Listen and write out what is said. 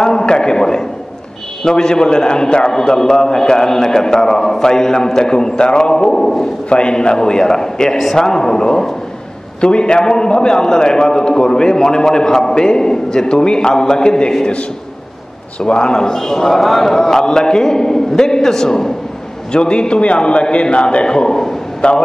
কাকে বলে? নবীজি বললেন, আনতা আবুদাল্লাহ কাআন্নাকা তারা ফাইন লাম তাকুন তারাহু ফাইন্নাহু ইয়ারা। ইহসান হলো তুমি এমনভাবে আল্লাহর ইবাদত করবে, মনে মনে ভাববে যে তুমি আল্লাহকে দেখতেছো। সুবহানাল্লাহ, আল্লাহকে দেখতেছো। যদি তুমি আল্লাহকে না দেখো তাহলে